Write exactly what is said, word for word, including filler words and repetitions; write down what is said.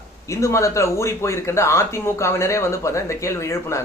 இந்து மதத்துல ஊறி போயிருக்கின்ற அதிமுகவினரே வந்து பார்த்தீங்கன்னா இந்த கேள்வி எழுப்புனாங்க.